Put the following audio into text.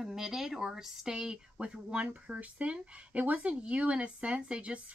Committed or stay with one person. It wasn't you in a sense. They just